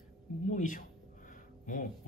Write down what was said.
もういいでしょ。もう。